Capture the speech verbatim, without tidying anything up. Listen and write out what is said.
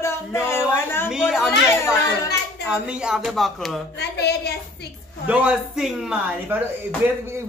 No, me, I me have the buckle. I me have the buckle. Landa, you get six points. Don't sing, man. If I don't, if we, if